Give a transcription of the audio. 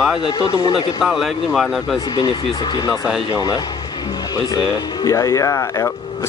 Aí todo mundo aqui tá alegre demais, né, com esse benefício aqui na nossa região, né? Pois é. E aí.